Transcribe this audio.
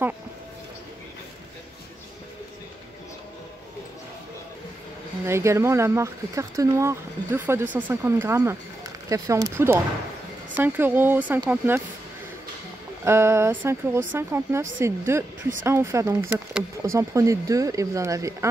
On a également la marque Carte Noire, 2 fois 250 grammes, café en poudre, 5,59 €. 5,59 €, c'est 2 plus 1 offert. Donc vous en prenez 2 et vous en avez 1.